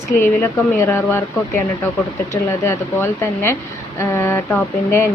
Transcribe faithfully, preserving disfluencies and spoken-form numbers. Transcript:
സ്ലീവിലൊക്കെ mirror വർക്കൊക്കെയാണ് കേട്ടോ കൊടുത്തിട്ടുള്ളത്. അതുപോലെ തന്നെ ടോപ്പിന്റെ.